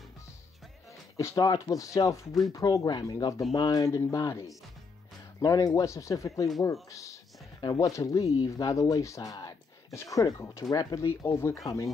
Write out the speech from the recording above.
It starts with self-reprogramming of the mind and body. Learning what specifically works and what to leave by the wayside is critical to rapidly overcoming.